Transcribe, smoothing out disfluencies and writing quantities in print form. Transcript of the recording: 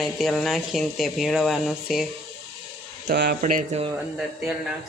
તેલ નાખીને તે ભેળવાનું છે. તો આપણે જો અંદર તેલ નાખ.